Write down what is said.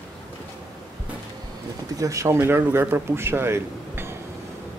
E aqui tem que achar o melhor lugar para puxar ele.